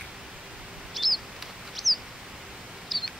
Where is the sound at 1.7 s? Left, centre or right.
Centre.